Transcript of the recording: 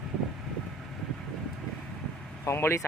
ของบริษัท